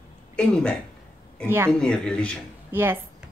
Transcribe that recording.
Any man in any religion. Yes.